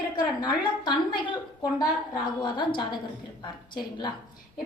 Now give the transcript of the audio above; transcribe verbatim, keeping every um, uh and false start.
இருக்கிற நல்ல தன்மைகள் கொண்ட ராகுவாக தான் ஜாதகருக்கு இருப்பார். சரிங்களா?